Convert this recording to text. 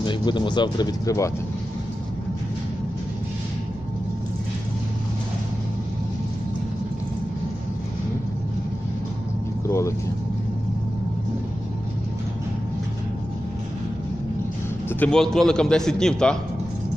Ми їх будемо завтра відкривати. І кролики. Це тим кроликам 10 днів, так?